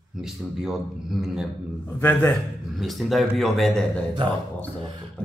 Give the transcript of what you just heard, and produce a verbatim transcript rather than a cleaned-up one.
Mislim, bio... Ne, V D. Mislim da je bio V D, da je da. To ostalo.